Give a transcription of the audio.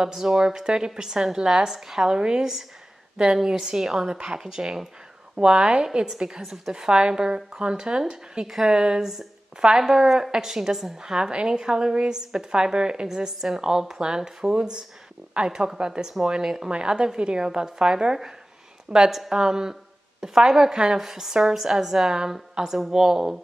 Absorb 30% less calories than you see on the packaging. Why? It's because of the fiber content. Because fiber actually doesn't have any calories, but fiber exists in all plant foods. I talk about this more in my other video about fiber. But fiber kind of serves as a wall.